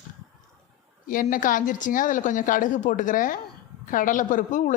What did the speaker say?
எண்ணெய் காஞ்சிருச்சுங்க. அதில் கொஞ்சம் கடுகு போட்டுக்கிறேன். கடலைப்பருப்பு,